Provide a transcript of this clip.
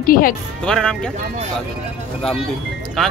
की है। तुम्हारा नाम क्या? रामदीन। कहाँ?